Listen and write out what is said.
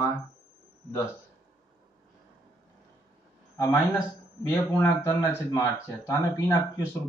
10. આ માઇનસ 2.3ના છેદમાં 8 છે, તો આને પીના ક્યુ સ્વરૂપ.